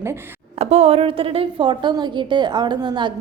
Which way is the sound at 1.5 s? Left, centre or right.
Right.